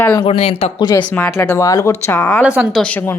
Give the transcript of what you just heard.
వాళ్ళని కూడా నేను తక్కువ చేసి మాట్లాడతా, వాళ్ళు కూడా చాలా సంతోషంగా.